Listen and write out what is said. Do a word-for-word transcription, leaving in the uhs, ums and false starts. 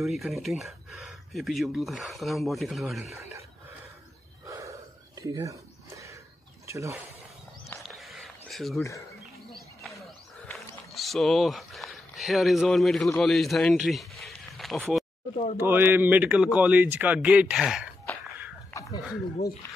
Connecting A P J Abdul Kalam Botanical Garden. ठीक है, चलो, this is good. So here is our medical college, the entry of. तो ये medical college का gate है।